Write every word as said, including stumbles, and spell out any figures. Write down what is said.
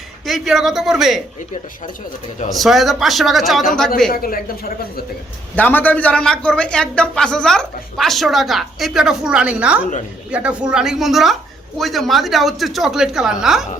এই পেয়ারা কত পড়বে? এই পেয়ারটা সাড়ে ছয় হাজার টাকা চাওয়া দাম। ছয় হাজার পাঁচশো টাকা চাওয়া দাম থাকবে। না করলে একদম সাড়ে পাঁচ হাজার টাকা। দামাদামি যারা না করবে একদম পাঁচ হাজার পাঁচশো টাকা। এই পেয়ারটা ফুল রানিং না? Full running। পেয়ারটা ফুল রানিং বন্ধুরা। ওই যে মাদিটা হচ্ছে চকলেট কালার না? হ্যাঁ।